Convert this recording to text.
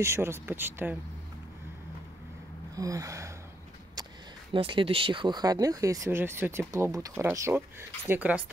Еще раз почитаем. На следующих выходных, если уже все тепло будет хорошо, снег растает.